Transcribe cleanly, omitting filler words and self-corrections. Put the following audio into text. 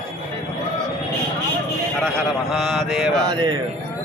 Hara Hara Mahadeva.